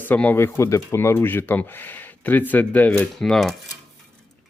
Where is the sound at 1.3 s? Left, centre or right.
Left.